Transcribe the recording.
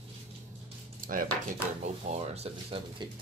I have the Kicker Mopar 77 Kick.